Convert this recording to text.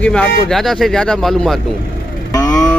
कि मैं आपको ज़्यादा से ज़्यादा मालूमात दूँ।